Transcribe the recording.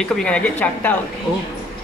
Jacob, you're gonna get checked out. Oh.